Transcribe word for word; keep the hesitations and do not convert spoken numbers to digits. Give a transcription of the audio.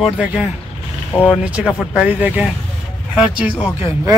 Board देखें और नीचे का फुटपैरी देखें, हर चीज़ ओके।